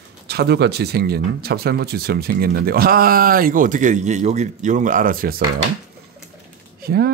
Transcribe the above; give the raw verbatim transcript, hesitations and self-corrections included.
차돌같이 생긴 찹쌀모찌처럼 생겼는데, 아, 이거 어떻게 이게 여기 이런 걸 알아주셨어요? 이야.